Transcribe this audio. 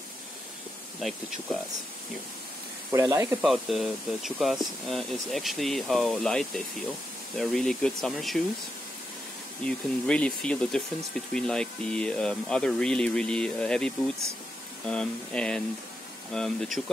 Like the Chukkas here. What I like about the Chukkas is actually how light they feel. They're really good summer shoes. You can really feel the difference between like the other really, really heavy boots and the Chukka.